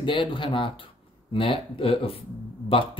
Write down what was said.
Ideia do Renato, né? Bater.